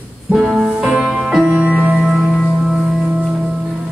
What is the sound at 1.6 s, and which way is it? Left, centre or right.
Music, right.